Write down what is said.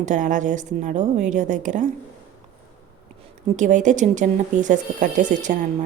ఎలా చేస్తున్నాడో వీడియో దగ్గర. ఇంక ఇవైతే చిన్న చిన్న పీసెస్గా కట్ చేసి ఇచ్చాను అనమాట.